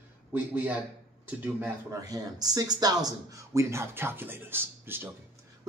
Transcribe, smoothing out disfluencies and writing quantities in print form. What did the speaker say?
We had to do math with our hands. 6,000. We didn't have calculators. Just joking.